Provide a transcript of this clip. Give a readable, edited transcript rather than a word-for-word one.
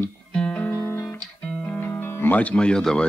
Мать моя, давай.